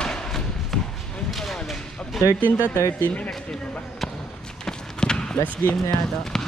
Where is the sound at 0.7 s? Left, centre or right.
Centre.